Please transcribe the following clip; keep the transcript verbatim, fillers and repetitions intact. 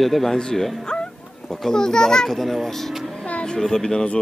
Da benziyor. Bakalım burada arkada ne var? Şurada bir dinozor.